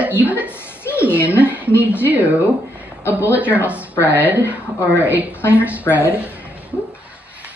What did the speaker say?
You haven't seen me do a bullet journal spread or a planner spread.